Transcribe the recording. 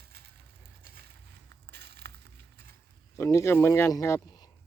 ต้นนี้ก็เหมือนกันนะครับ